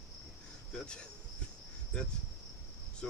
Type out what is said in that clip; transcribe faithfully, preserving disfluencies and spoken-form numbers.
That's, that's, so.